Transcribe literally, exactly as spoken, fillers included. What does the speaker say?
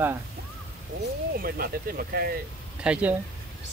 បាទ អូមិនមកទេទេមួយខែ ខែជា។